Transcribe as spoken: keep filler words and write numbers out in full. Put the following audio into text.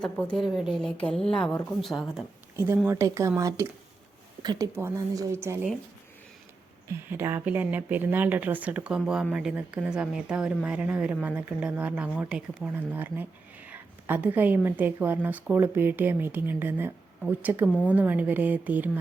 പുതിയൊരു വീഡിയോയിലേക്ക് എല്ലാവർക്കും സ്വാഗതം. ഇതെങ്ങോട്ടേക്കാണ് മാറ്റി കെട്ടിപ്പോന്നെന്ന് ചോദിച്ചാൽ, രാവിലെ തന്നെ പെരുന്നാളിന്റെ ഡ്രസ്സ് എടുക്കാൻ പോകാൻ വേണ്ടി നിൽക്കുന്ന സമയത്ത് ആ ഒരു മരണം വരും വന്നിട്ടുണ്ടെന്ന് പറഞ്ഞ് അങ്ങോട്ടേക്ക് പോകണമെന്ന് പറഞ്ഞ്, അത് കഴിയുമ്പോഴത്തേക്ക് പറഞ്ഞു school P T A meeting ഉണ്ടെന്ന്. ഉച്ചയ്ക്ക് മൂന്ന് മണി വരെ തീരും.